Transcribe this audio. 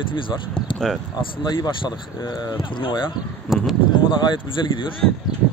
Var. Evet. Aslında iyi başladık turnuvaya. Turnuva da gayet güzel gidiyor.